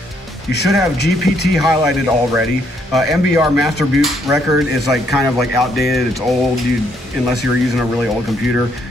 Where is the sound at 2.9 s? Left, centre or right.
Centre.